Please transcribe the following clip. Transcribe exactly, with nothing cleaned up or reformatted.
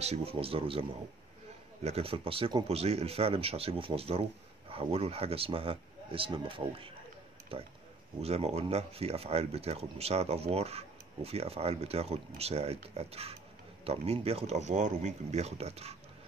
هسيبه في مصدره زي ما هو. لكن في ال passé composé الفعل مش هسيبه في مصدره، هحوله لحاجة اسمها اسم مفعول. طيب، وزي ما قلنا في أفعال بتاخد مساعد avoir وفي أفعال بتاخد مساعد être. طب مين بياخد avoir ومين بياخد être؟